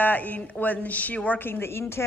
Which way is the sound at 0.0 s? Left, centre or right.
Centre.